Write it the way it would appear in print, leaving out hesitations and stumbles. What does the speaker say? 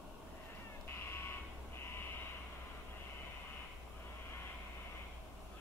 (no speech)